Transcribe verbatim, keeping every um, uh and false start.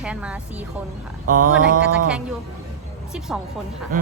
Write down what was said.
แทนมา สี่ คนค่ะ อ๋อ เมื่อนั้นก็จะแข่งอยู่ สิบสอง คนค่ะ